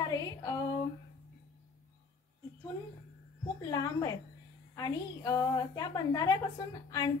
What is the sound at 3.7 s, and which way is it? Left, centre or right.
A woman's voice, centre.